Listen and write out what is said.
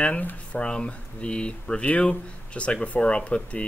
From the review. Just like before, I'll put the